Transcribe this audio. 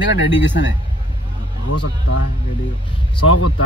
का डेडिकेशन है। हो सकता है, शौक होता है।